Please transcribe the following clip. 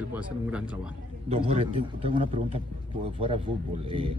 Puede hacer un gran trabajo. Don Jorge, tengo una pregunta fuera de fútbol.